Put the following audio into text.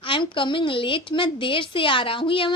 I am coming late, मैं देर से आ रहा हूँ या।